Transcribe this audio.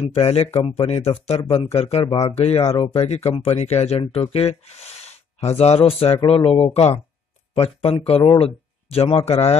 पहले कंपनी दफ्तर बंद कर कर भाग गई। आरोप है कि कंपनी के एजेंटों के हजारों सैकड़ों लोगों का 55 करोड़ जमा कराया।